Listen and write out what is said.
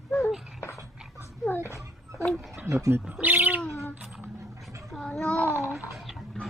Harap nito. Oh no.